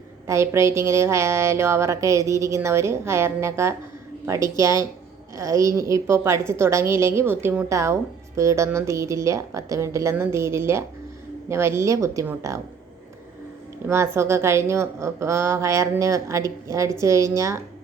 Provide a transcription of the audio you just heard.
Type റൈറ്റിങ്ങിൽ ലോവറൊക്കെ എഴുതിയിരിക്കുന്നവർ ഹയറിനൊക്കെ പഠിക്കാൻ ഇപ്പോൾ പഠിച്ച് തുടങ്ങിയില്ലെങ്കിൽ ബുദ്ധിമുട്ടാവും. സ്പീഡൊന്നും തീരില്ല, 10 മിനിറ്റിലൊന്നും തീരില്ല, പിന്നെ വലിയ ബുദ്ധിമുട്ടാവും. ഈ മാസമൊക്കെ കഴിഞ്ഞ് ഹയറിന് അടിച്ചു കഴിഞ്ഞാൽ.